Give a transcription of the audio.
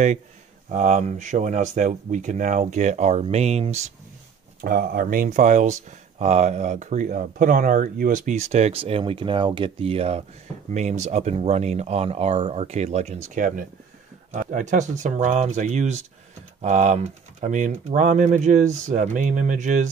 Showing us that we can now get our MAMEs, our MAME files, put on our USB sticks, and we can now get the MAMEs up and running on our Arcade Legends cabinet. I tested some ROMs. I used, ROM images, MAME images.